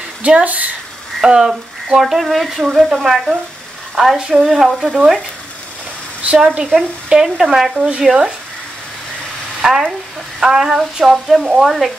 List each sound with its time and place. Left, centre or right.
0.2 s speech: right
1.2 s speech: centre
3.9 s frying: centre
4.2 s speech: centre
6.2 s speech: centre
9.6 s a woman's voice: centre